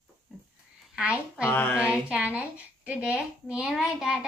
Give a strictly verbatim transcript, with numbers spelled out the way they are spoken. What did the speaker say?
Hi, welcome to our channel. Today, me and my dad.